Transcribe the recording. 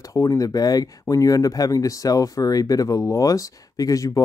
Holding the bag when you end up having to sell for a bit of a loss because you bought.